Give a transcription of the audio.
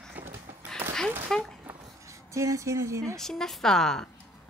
제인아, 제인아, 제인아. 신났어.